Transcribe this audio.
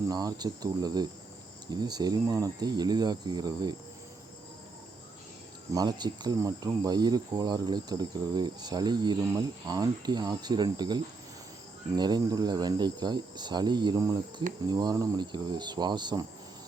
நார்ச்சத்து உள்ளது. இது செரிமானத்தை எளிதாக்குகிறது. மலச்சிக்கல் மற்றும் வயிறு கோளாறுகளை தடுக்கிறது. சளி இருமல் ஆன்டி ஆக்சிடென்ட்டுகள் நிறைந்துள்ள வெண்டைக்காய் சளி இருமலுக்கு நிவாரணம் அளிக்கிறது. சுவாசம்.